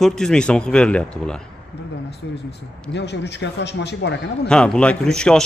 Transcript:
400 ming so'm qilib berilyapti bular. Bir donasi 400 ming so'm. Buni ham o'sha ruchkasi, osh-moshi bor ekan buni. Ha, bular ruchka.